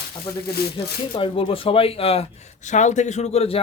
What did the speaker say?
আপনাদেরকে দিয়ে এসেছি। তো আমি বলবো সবাই শাল থেকে শুরু করে যা।